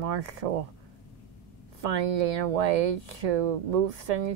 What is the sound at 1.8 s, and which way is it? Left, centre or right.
Speech, right.